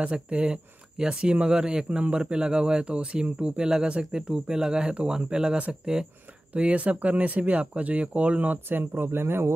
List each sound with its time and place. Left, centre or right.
0.0 s speech: right
6.5 s speech: right
8.6 s speech: right